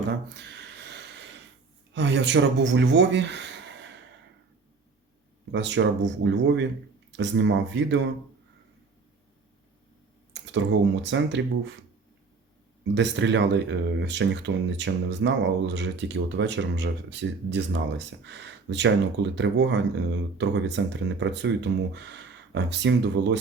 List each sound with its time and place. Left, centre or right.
0.3 s a sound: right
2.0 s speech: right
5.5 s speech: right
10.3 s speech: right
12.9 s speech: right